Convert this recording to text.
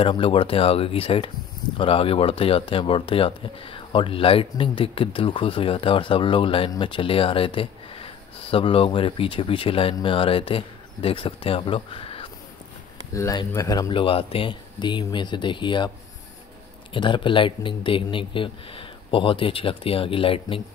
फिर हम लोग बढ़ते हैं आगे की साइड और आगे बढ़ते जाते हैं, बढ़ते जाते हैं और लाइटनिंग देख के दिल खुश हो जाता है। और सब लोग लाइन में चले आ रहे थे, सब लोग मेरे पीछे पीछे लाइन में आ रहे थे, देख सकते हैं आप लोग लाइन में। फिर हम लोग आते हैं धीमे से, देखिए आप इधर पे लाइटनिंग देखने के बहुत ही अच्छी लगती है यहाँ की लाइटनिंग।